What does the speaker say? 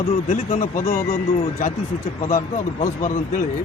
ಅದು ದಲಿತ ಅನ್ನೋ ಪದ ಅದೊಂದು ಜಾತಿ ಸೂಚಕ ಪದ ಆಗ್ತದೆ, ಅದು ಬಳಸಬಾರ್ದು ಅಂತೇಳಿ.